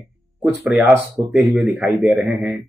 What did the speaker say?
कुछ प्रयास होते हुए दिखाई दे रहे हैं।